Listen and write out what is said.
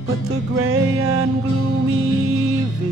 But the gray and gloomy.